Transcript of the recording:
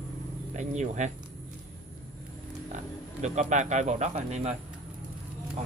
Lấy nhiều ha. Đó, được có 3 cây vào đất rồi anh em ơi. Còn